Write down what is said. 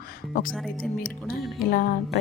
ఒకసారి అయితే మీరు కూడా ఇలా ట్రై.